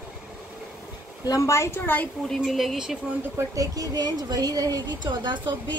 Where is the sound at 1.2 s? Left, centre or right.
Left.